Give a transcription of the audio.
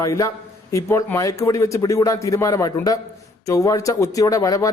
ഇപ്പോൾ മയക്കുവെടി വെച്ച് പിടികൂടാൻ തീരുമാനമായിട്ടുണ്ട്. ചൊവ്വാഴ്ച ഉച്ചയോടെ വനപാലകർ.